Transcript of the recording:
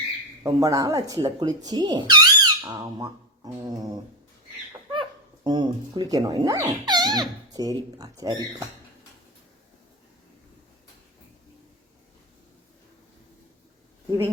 ரொம்ப நாள் ஆச்சுல்ல குளிச்சு. ஆமாம். ம் ம் குளிக்கணும் என்ன? ம், சரிப்பா சரிப்பா. இவங்க.